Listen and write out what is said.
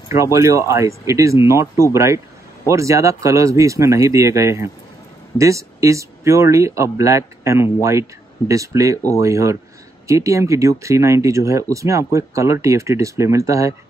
Trouble your eyes. It is not too bright और ज़्यादा colours भी इसमें नहीं दिए गए हैं। This is purely a black and white display over here. KTM की ड्यूक 390 जो है उसमें आपको एक colour TFT display मिलता है।